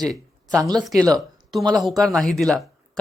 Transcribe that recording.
चांगलंच केलं तू मला होकार नाही दिला.